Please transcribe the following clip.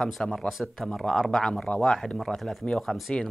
5 مرة 6 مرة 4 مرة 1 مرة 350.